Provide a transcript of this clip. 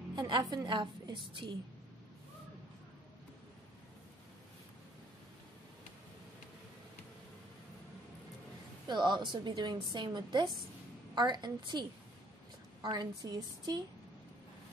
And F and F is T. We'll also be doing the same with this, R and T. R and T is T.